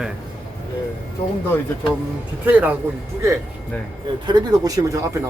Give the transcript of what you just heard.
예, 조금 더 이제 좀 디테일하고 이쁘게. 네. 예, 테레비도 보시면 저 앞에.